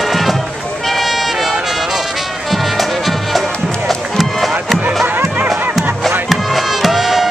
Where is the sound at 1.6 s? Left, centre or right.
Centre.